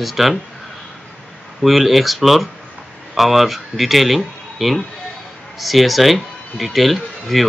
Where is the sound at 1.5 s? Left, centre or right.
Centre.